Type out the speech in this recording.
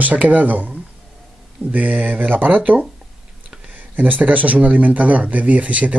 Nos ha quedado del aparato. En este caso es un alimentador de 17